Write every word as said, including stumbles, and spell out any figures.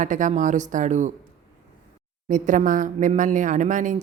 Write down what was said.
ఆటగా మారుస్తాడు. మిత్రమా, మిమ్మల్ని అనుమానించి.